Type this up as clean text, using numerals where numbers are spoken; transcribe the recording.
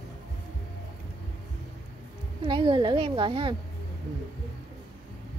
Nãy gơi lử em rồi ha. Ừ.